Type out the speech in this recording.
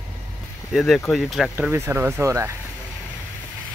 ये देखो जी, ट्रैक्टर भी सर्विस हो रहा है।